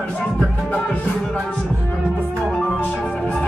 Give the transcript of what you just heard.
Жизнь, как когда-то жил и раньше, как будто снова научился без.